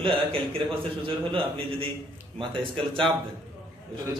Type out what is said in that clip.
Calcarea ফসের suture হলো আপনি যদি মাথায় স্কেলে চাপ দেন।